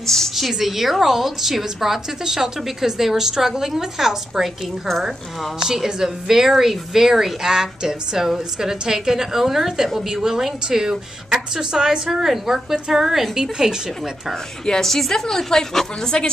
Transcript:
She's a year old. She was brought to the shelter because they were struggling with housebreaking her. She is a very, very active, so it's going to take an owner that will be willing to exercise her and work with her and be patient with her. Yeah, she's definitely playful. From the second